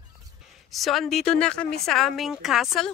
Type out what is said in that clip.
So, andito na kami sa aming castle.